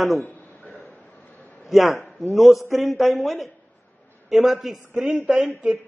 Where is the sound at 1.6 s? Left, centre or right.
Centre.